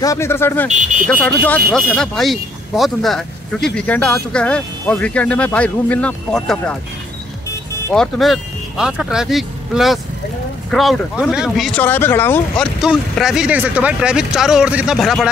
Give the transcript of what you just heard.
आपने इधर साइड में जो आज रश है ना भाई बहुत उम्दा है, क्योंकि वीकेंड आ चुका है और वीकेंड में भाई रूम मिलना बहुत टफ है आज। और तुम्हें आज का traffic plus crowd दोनों। मैं बीच चौराहे पे खड़ा हूँ और तुम ट्रैफिक देख सकते हो भाई, ट्रैफिक चारों ओर से कितना भरा पड़ा है।